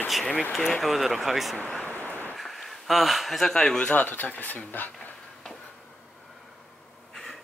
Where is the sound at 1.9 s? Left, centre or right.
Left.